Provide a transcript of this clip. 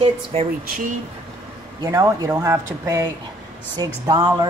It's very cheap. You know, you don't have to pay $6.